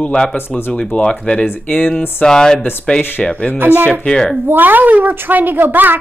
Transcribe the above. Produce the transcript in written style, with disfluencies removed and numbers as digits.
Lapis lazuli block that is inside the spaceship, in this ship here. While we were trying to go back,